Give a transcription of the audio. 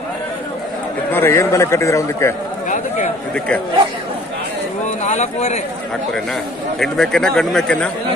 ಯಜಮಾನ್ರೆ, ಏನ್ ಬೆಲೆ ಕಟ್ಟಿದ್ರ ಒಂದಕ್ಕೆ? ಇದಕ್ಕೆ 4.5. 4.5ನಾ? ಹೆಣ್ಣು ಮೇಕೆನಾ ಗಂಡು ಮೇಕೆನಾ?